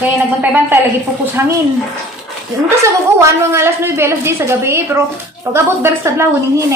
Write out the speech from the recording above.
Kaya nagbantay-bantay lagi focus hangin. Unta sa guguwan mga alas 9, alas 10 sa gabi, pero pag abot beres tadlawon ning hinay.